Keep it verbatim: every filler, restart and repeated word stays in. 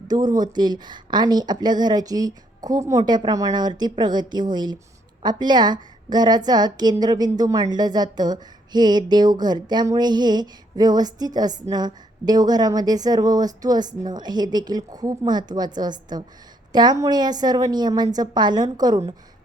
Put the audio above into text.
दूर होतील आणि आपल्या घराची खूप मोठ्या प्रमाणावरती प्रगती होईल. आपल्या घराचा केंद्रबिंदू मानलं जातं हे देवघर, त्यामुळे हे व्यवस्थित असणं, देवघरामध्ये सर्व वस्तू असणं हे देखील खूप महत्त्वाचं असतं. त्यामुळे या सर्व नियमांचं पालन करून.